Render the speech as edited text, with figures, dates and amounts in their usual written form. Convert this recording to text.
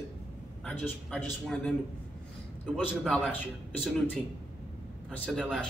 I just wanted them to, it wasn't about last year. It's a new team. I said that last